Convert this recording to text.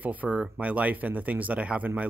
For my life and the things that I have in my